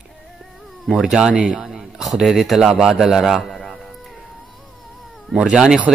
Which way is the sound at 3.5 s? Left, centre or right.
Centre.